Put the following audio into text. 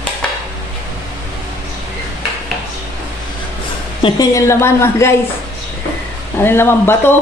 Ayan yung laman mga guys. Ano yung laman? Bato.